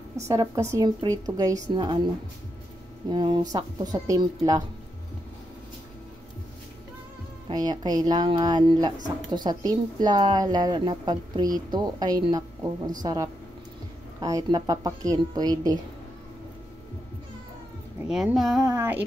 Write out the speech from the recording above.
Masarap kasi yung prito guys na ano, yung sakto sa timpla. Kaya kailangan sakto sa timpla, lalo na pag prito, ay nako, ang sarap. Kahit napapakin, pwede. Ayan na.